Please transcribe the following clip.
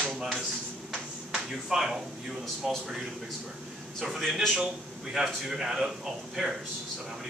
Minus u final, u in the small square, u to the big square. So for the initial, we have to add up all the pairs. So how many